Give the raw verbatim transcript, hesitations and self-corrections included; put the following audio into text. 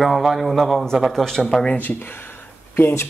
Oprogramowaniu nową zawartością pamięci pięć.